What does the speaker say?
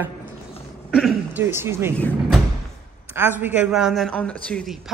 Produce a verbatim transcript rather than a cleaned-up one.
Do excuse me. As we go round then on to the